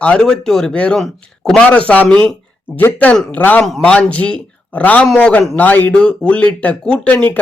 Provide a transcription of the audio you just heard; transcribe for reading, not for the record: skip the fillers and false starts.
61 பேரும், குமாரசாமி, ஜித்தன் ராம் மாஞ்சி, ராம்மோகன் நாயுடு உள்ளிட்ட கூட்டணி